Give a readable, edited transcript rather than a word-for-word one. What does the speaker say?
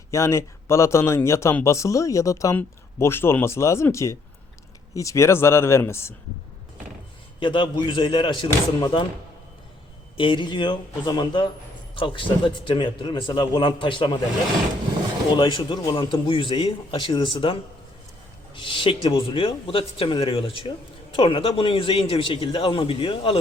Yani balatanın ya tam basılı ya da tam boşta olması lazım ki hiçbir yere zarar vermesin. Ya da bu yüzeyler aşırı ısınmadan eğriliyor. O zaman da kalkışlarda titreme yaptırır. Mesela volant taşlama derler. Olay şudur. Volantın bu yüzeyi aşırı ısıdan şekli bozuluyor. Bu da titremelere yol açıyor. Tornada bunun yüzeyi ince bir şekilde alınabiliyor.